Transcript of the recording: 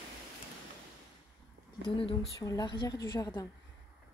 Qui donne donc sur l'arrière du jardin.